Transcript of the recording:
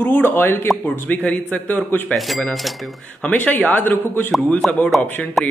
Crude oil के puts भी खरीद सकते हो और कुछ पैसे बना सकते हो। हमेशा याद रखो कुछ rules about option.